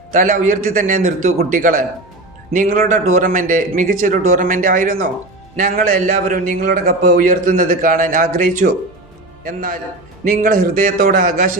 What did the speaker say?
തല ഉയർത്തി തന്നെ നിർത്തൂ കുട്ടികളെ. നിങ്ങളുടെ ടൂർണമെൻറ്റ് മികച്ചൊരു ടൂർണമെന്റ് ആയിരുന്നു. ഞങ്ങൾ എല്ലാവരും നിങ്ങളുടെ കപ്പ് ഉയർത്തുന്നത് കാണാൻ ആഗ്രഹിച്ചു. എന്നാൽ നിങ്ങൾ ഹൃദയത്തോടെ ആകാശ.